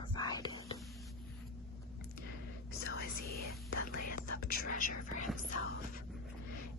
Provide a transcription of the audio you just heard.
Provided. So is he that layeth up treasure for himself,